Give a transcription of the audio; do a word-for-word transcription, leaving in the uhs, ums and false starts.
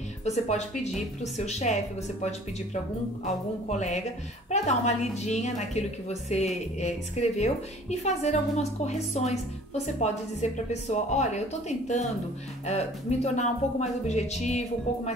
Você pode pedir para o seu chefe, você pode pedir para algum, algum colega para dar uma lidinha naquilo que você é, escreveu e fazer algumas correções. Você pode dizer para a pessoa: olha, eu estou tentando uh, me tornar um pouco mais objetivo, um pouco mais